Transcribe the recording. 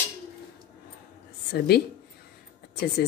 सभी अच्छे से।